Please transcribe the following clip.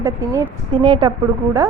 తినేటప్పుడు కూడా.